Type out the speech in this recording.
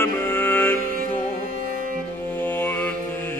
Elemento molti.